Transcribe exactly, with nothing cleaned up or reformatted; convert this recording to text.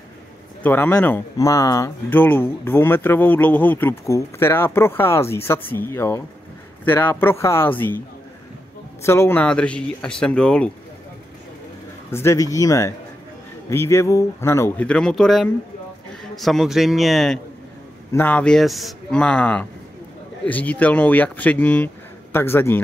To rameno má dolů dvoumetrovou dlouhou trubku, která prochází sací, jo, která prochází celou nádrží až sem dolů. Zde vidíme vývěvu hnanou hydromotorem. Samozřejmě návěs má říditelnou jak přední, tak zadní.